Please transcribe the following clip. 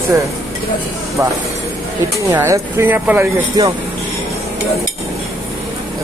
Sí. Va. Y piña, es piña para la digestión.